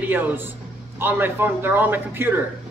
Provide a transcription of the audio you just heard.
Videos on my phone, they're on my computer.